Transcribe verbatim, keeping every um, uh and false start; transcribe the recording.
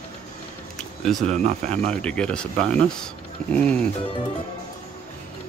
Is it enough ammo to get us a bonus? Mm.